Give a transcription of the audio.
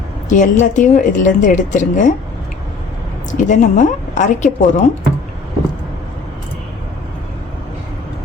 எல்லாத்தையும் இதுலேருந்து எடுத்துருங்க. இதை நம்ம அரைக்க போகிறோம்.